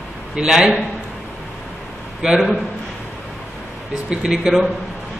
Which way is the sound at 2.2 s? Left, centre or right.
Centre.